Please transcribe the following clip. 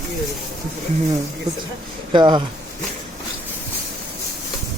হ্যাঁ।